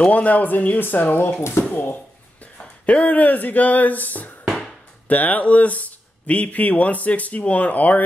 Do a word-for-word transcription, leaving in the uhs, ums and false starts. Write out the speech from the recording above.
The one that was in use at a local school. Here it is, you guys. The Atlas V P one sixty-one R.